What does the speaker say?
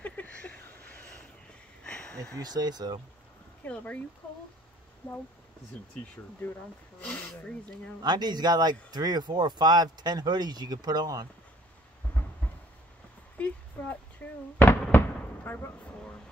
If you say so. Caleb, are you cold? No. He's in a t-shirt. Dude, I'm freezing. Freezing out. Auntie's got like 3 or 4 or 5, 10 hoodies you could put on. He brought 2. I brought 4.